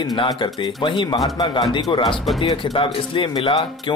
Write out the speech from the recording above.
ना करते। वहीं महात्मा गांधी को राष्ट्रपति का खिताब इसलिए मिला।